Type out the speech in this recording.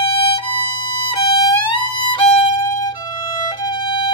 (no speech)